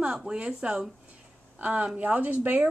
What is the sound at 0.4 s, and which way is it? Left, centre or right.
Speech, right.